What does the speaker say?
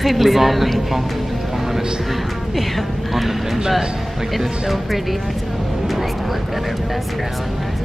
We've all been falling asleep on the benches like this. It's so pretty. Like, look at our background.